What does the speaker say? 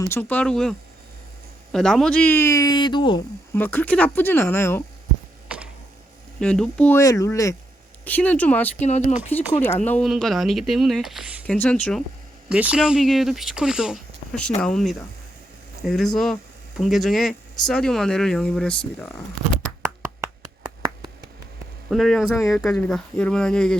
엄청 빠르고요. 나머지도 막 그렇게 나쁘진 않아요. 네, 노보의 룰렛 키는 좀 아쉽긴 하지만 피지컬이 안 나오는 건 아니기 때문에 괜찮죠. 메시랑 비교해도 피지컬이 더 훨씬 나옵니다. 네, 그래서 본계정에 사디오 마네를 영입을 했습니다. 오늘 영상은 여기까지입니다. 여러분 안녕히 계십시오.